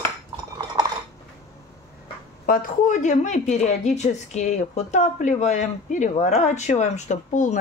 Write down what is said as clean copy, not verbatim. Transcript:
Подходим и периодически их утапливаем, переворачиваем, чтобы